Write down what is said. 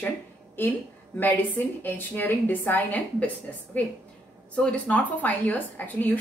In medicine, engineering, design and business. Okay, so it is not for final years. Actually, you